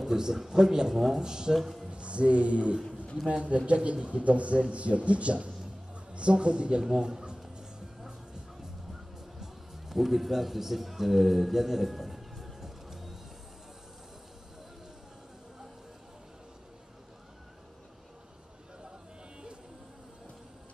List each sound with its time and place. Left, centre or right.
0.0 s speech: centre
1.6 s speech: centre
1.9 s a man's voice: right
6.8 s a sound: centre
9.4 s music: centre